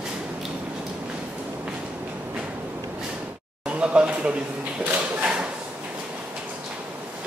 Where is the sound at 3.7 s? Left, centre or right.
Centre.